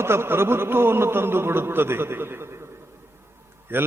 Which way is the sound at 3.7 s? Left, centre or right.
Right.